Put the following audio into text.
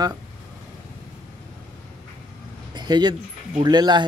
हे जे बुडलेलं आहे.